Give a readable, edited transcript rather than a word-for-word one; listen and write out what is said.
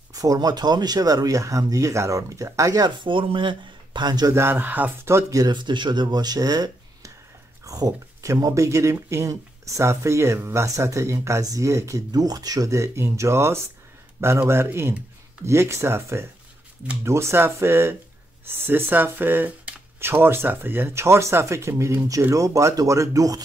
فرما تا می‌شه و روی همدیگه قرار می‌گیره. اگر فرم 50 در 70 گرفته شده باشه، خب که ما بگیریم این صفحه وسط این قضیه که دوخت شده اینجاست، بنابراین یک صفحه، دو صفحه، سه صفحه، چهار صفحه، یعنی چهار صفحه که می‌ریم جلو باید دوباره دوخت.